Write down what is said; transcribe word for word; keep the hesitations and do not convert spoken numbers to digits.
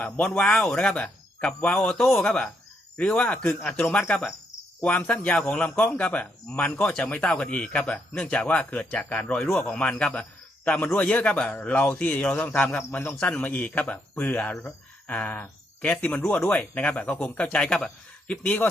Ball valve นะครับกับวาล์ว auto ครับหรือว่ากึ่งอัตโนมัติครับความสั้นยาวของลำกล้องครับมันก็จะไม่เท่ากันอีกครับเนื่องจากว่าเกิดจากการรอยรั่วของมันครับแต่มันรั่วเยอะครับเราที่เราต้องทำครับมันต้องสั้นมาอีกครับเผื่อ แก๊สที่มันรั่วด้วยนะครับก็คงเข้าใจครับคลิปนี้ก็